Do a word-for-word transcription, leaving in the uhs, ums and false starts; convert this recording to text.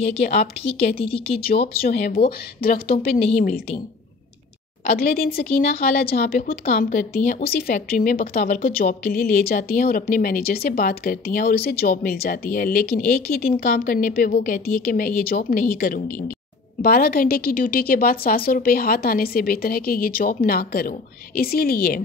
है कि आप ठीक कहती थी कि जॉब्स जो हैं वो दरख्तों पे नहीं मिलती। अगले दिन सकीना खाला जहाँ पे ख़ुद काम करती हैं उसी फैक्ट्री में बख्तावर को जॉब के लिए ले जाती हैं और अपने मैनेजर से बात करती हैं और उसे जॉब मिल जाती है। लेकिन एक ही दिन काम करने पे वो कहती है कि मैं ये जॉब नहीं करूँगी। बारह घंटे की ड्यूटी के बाद सात सौ रुपये हाथ आने से बेहतर है कि ये जॉब ना करो। इसीलिए।